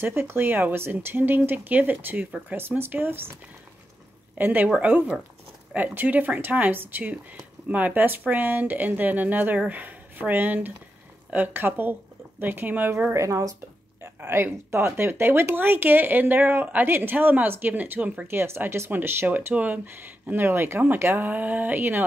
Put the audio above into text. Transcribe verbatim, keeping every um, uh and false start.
Specifically, I was intending to give it to for Christmas gifts, and they were over at two different times, to my best friend and then another friend, a couple, they came over, and I was, I thought they, they would like it, and they're, I didn't tell them I was giving it to them for gifts. I just wanted to show it to them, and they're like, oh my God, you know.